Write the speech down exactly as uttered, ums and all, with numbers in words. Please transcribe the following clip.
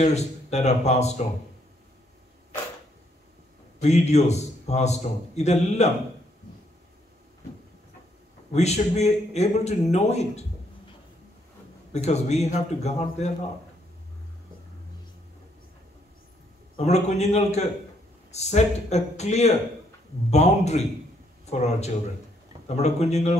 That are passed on, videos passed on, ഇതെല്ലാം we should be able to know it because we have to guard their heart. നമ്മുടെ കുഞ്ഞുങ്ങൾക്ക് set a clear boundary for our children. നമ്മുടെ കുഞ്ഞുങ്ങൾ.